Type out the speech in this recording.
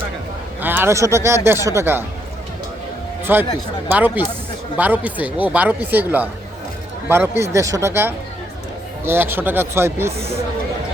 250 টাকা, 150 টাকা, 6 piece, 12 piece, 12 পিসে। ও 12 পিসে এগুলো, 12 পিস 150 টাকা, 100 টাকা 6 পিস।